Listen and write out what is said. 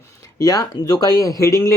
या जो काही हेडिंगले.